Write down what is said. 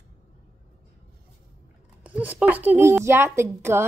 This is supposed to do. We got the gun.